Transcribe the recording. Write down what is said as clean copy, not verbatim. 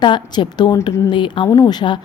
చెప్తూ ఉంటుంది, అవును ఉషా,